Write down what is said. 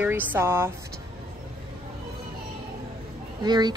Very soft, very